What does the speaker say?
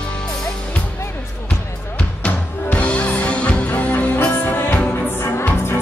Nee, die moet meedoen, vroeg ze net hoor.